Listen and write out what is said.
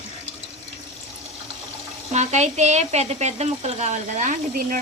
మాకైతే పెద్ద పెద్ద ముక్కలు కావాలి కదా, దీనిలో.